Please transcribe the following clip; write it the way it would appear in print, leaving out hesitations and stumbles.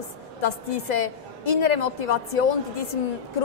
Dass diese innere Motivation, die diesem